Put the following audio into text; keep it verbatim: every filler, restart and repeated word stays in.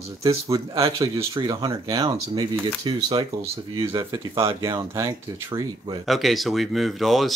This would actually just treat a hundred gallons, and maybe you get two cycles if you use that fifty-five gallon tank to treat with. Okay, so we've moved all the